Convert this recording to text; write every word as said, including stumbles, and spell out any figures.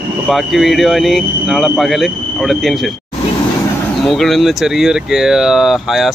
അപ്പോൾ ബാക്കി വീഡിയോ ഇനി നാളെ പകൽ അവിടെ എത്തിയതിന് ശേഷം. മുകളിൽ നിന്ന് ചെറിയൊരു ഹയാ.